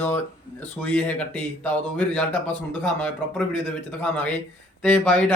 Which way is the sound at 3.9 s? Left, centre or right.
Centre.